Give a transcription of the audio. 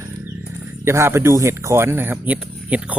จะพาไปดูเห็ดขอนนะครับ เห็ดข